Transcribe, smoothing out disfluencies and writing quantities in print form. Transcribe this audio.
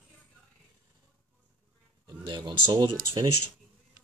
It's now gone solid, it's finished.